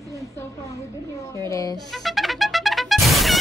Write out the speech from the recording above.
Here it is.